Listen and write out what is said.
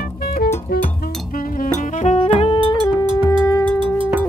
(no speech)